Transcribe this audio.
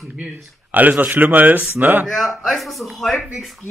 Alles, was schlimmer ist, ne? Ja, alles, was so halbwegs geht.